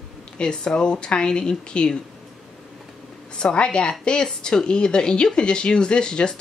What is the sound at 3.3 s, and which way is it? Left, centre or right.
Speech, centre.